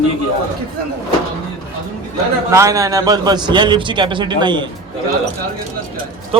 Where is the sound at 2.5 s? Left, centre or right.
Centre.